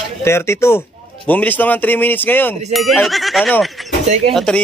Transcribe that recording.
32. Bumilis naman 3 minutes ngayon. 3 seconds. Ay, ano? Second. 3.